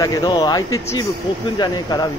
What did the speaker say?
だけど、相手チームこう来んじゃねえかな。